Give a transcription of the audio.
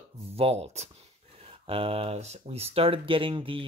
Vault. We started getting the